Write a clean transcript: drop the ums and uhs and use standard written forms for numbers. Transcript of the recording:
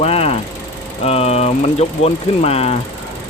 ว่า มันยกวนขึ้นมา